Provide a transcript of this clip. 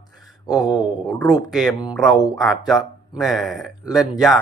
โอ้โห รูปเกมเราอาจจะแม่เล่นยาก